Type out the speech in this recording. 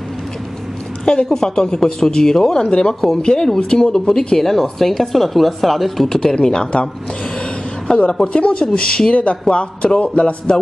Ed ecco fatto anche questo giro. Ora andremo a compiere l'ultimo, dopodiché la nostra incastonatura sarà del tutto terminata. Allora, portiamoci ad uscire da 4, da